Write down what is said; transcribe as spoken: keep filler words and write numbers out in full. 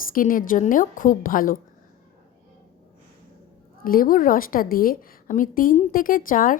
স্কিনের জন্যেও খুব ভালো। লেবুর রসটা দিয়ে আমি তিন থেকে চার।